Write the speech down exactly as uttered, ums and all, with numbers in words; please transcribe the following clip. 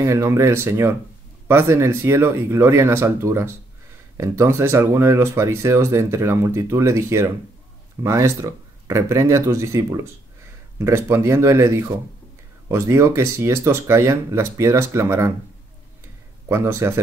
En el nombre del Señor, paz en el cielo y gloria en las alturas. Entonces algunos de los fariseos de entre la multitud le dijeron: Maestro, reprende a tus discípulos. Respondiendo él le dijo: Os digo que si éstos callan, las piedras clamarán. Cuando se acercó